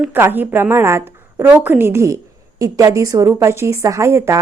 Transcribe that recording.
काही प्रमाणात रोख निधी इत्यादी स्वरूपाची सहायता.